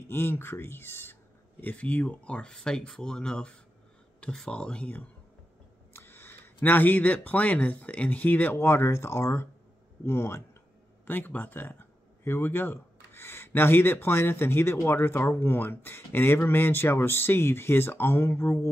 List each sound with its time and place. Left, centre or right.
0.1 s speech: left
1.6 s speech: left
5.9 s speech: left
11.1 s speech: left